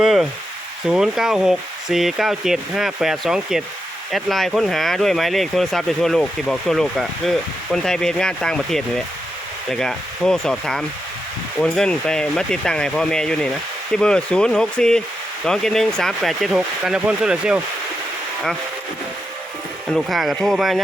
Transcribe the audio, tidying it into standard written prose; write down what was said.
อร์ 0964975827 แอดไลน์ค้นหาด้วยหมายเลขโทรศัพท์ในทั่วโลกที่บอกทั่วโลกก็คือคนไทยไปเฮ็ดงานต่างประเทศนี่แหละ แล้วก็โทรสอบถาม โอนเงินไปมาติดตั้งให้พ่อแม่อยู่นี่นะ ที่เบอร์ 0642713876 กันพลโซลาร์เซลล์ เอา ลูกค้าก็โทรมา